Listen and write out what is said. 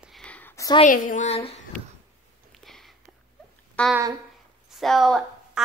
Sorry, everyone. So.